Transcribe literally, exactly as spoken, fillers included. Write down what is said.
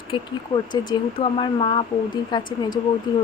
কী করছে, যেহেতু আমার মা বৌদির কাছে, মেজো বৌদির।